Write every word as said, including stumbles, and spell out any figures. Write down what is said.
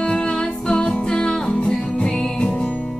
Eyes fall down to me.